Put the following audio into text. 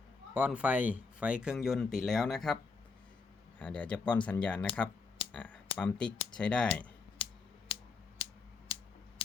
ป้อนไฟไฟเครื่องยนต์ติดแล้วนะครับ เดี๋ยวจะป้อนสัญญาณนะครับ ปั๊มติ๊กใช้ได้